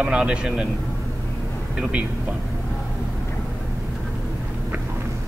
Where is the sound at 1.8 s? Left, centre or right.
Centre.